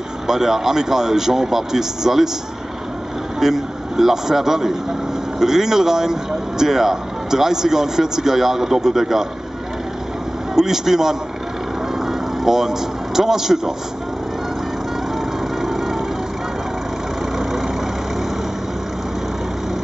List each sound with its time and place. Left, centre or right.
0.3 s speech: centre
3.3 s a man's voice: centre
10.5 s speech: centre
15.6 s vehicle: centre
17.4 s vehicle: centre